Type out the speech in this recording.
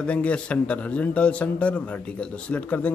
देंगे, centre horizontal, centre vertical, तो select कर देंगे।